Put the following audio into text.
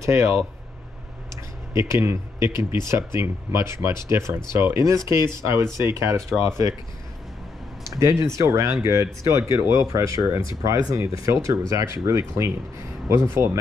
Tail, it can be something much, much different. So in this case, I would say catastrophic. The engine still ran good, still had good oil pressure, and surprisingly, the filter was actually really clean. It wasn't full of